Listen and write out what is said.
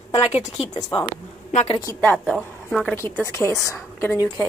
Then I get to keep this phone. I'm not going to keep that, though. I'm not going to keep this case. Get a new case.